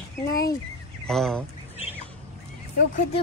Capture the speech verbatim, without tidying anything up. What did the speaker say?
नहीं। हाँ। वो खुद।